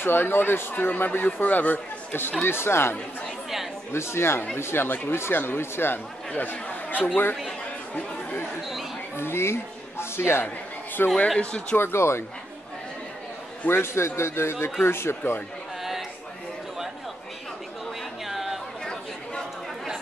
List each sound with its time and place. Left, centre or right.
0.0 s speech: left
2.4 s a man's voice: left
4.8 s speech: left
9.1 s speech: left
11.2 s speech: left
11.7 s a man's voice: left
13.7 s a man's voice: left
18.2 s chatter: centre